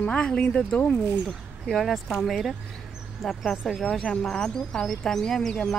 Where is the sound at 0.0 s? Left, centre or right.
Centre.